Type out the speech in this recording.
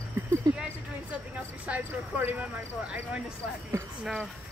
If you guys are doing something else besides recording on my phone, I'm going to slap you. No.